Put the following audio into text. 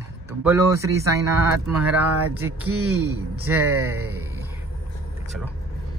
तो बोलो श्री साईनाथ महाराज की जय। चलो।